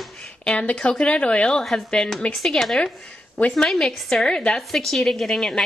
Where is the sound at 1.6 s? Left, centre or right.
Centre.